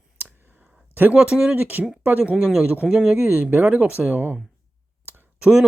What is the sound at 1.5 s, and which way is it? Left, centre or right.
Speech, right.